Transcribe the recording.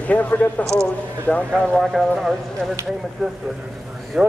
Can't forget the host, the Downtown Rock Island Arts and Entertainment District. Your